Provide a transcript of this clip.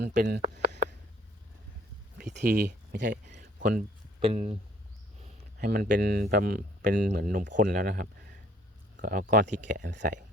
เป็น พิธีไม่ใช่คนเป็น ให้มันเป็นเหมือนนมข้นแล้วนะครับ ก็เอาก้อนที่แกะใส่